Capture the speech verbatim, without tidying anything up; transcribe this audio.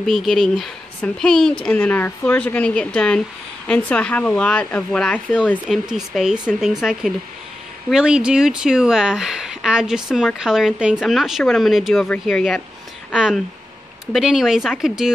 Be getting some paint, and then our floors are gonna get done. And so I have a lot of what I feel is empty space and things I could really do to uh, add just some more color and things. I'm not sure what I'm gonna do over here yet. Um, but anyways, I could do